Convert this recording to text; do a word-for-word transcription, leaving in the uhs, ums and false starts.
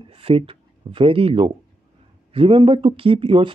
Sit very low. Remember to keep your